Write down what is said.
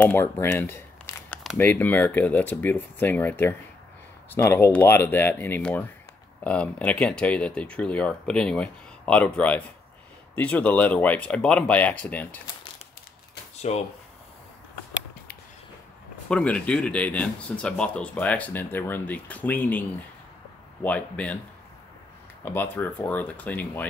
Walmart brand, made in America. That's a beautiful thing right there. It's not a whole lot of that anymore. And I can't tell you that they truly are. But anyway, AutoDrive. These are the leather wipes. I bought them by accident. So what I'm going to do today then, since I bought those by accident, they were in the cleaning wipe bin. I bought 3 or 4 of the cleaning wipes.